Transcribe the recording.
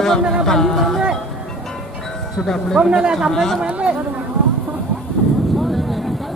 Sudah mulai.